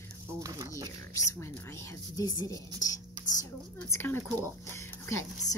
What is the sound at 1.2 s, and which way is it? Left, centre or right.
Speech, centre.